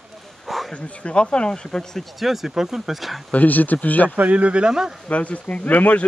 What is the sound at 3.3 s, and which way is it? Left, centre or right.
Speech, left.